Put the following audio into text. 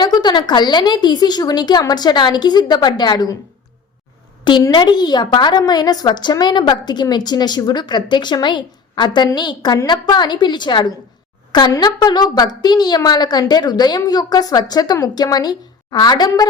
తన కళ్ళనే తీసి శివునికి అమర్చడానికి సిద్ధపడ్డాడు. తిన్నడి ఈ అపారమైన స్వచ్ఛమైన భక్తికి మెచ్చిన శివుడు ప్రత్యక్షమై అతన్ని కన్నప్ప అని పిలిచాడు. కన్నప్పలో భక్తి నియమాల కంటే హృదయం యొక్క స్వచ్ఛత ముఖ్యమని, ఆడంబర